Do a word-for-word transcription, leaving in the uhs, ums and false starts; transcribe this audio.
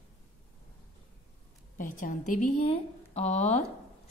पहचानते भी हैं और